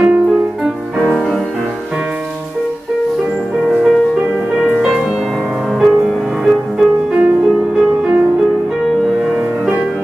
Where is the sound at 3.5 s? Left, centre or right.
Centre.